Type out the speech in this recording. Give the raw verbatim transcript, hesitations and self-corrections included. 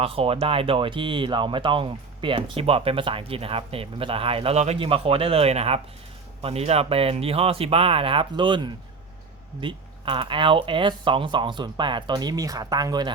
บาร์โค้ดได้โดยที่เราไม่ต้องเปลี่ยนคีย์บอร์ดเป็นภาษาอังกฤษนะครับนี่เป็นภาษาไทยแล้วเราก็ยิงบาร์โค้ดได้เลยนะครับ วันนี้จะเป็นยี่ห้อ Zebra นะครับ รุ่น L S สองสองศูนย์แปดตัวนี้มีขาตั้งด้วยนะ